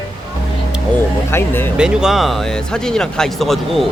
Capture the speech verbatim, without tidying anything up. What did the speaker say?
오, 뭐 다 있네. 메뉴가 예, 사진이랑 다 있어가지고.